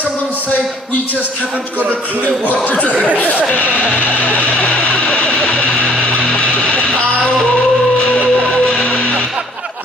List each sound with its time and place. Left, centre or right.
2.2 s music: left
5.3 s vehicle: left
5.9 s music: left
7.5 s music: left